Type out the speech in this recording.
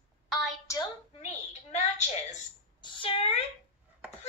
I don't need matches. Sir?